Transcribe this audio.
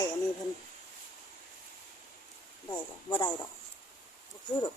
อันนี้เพิ่น ได้บ่บ่ได้ดอก บ่คือดอก